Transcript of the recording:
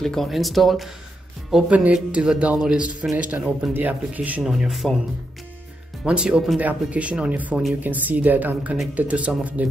Click on install, open it till the download is finished and open the application on your phone. Once you open the application on your phone, you can see that I'm connected to some of the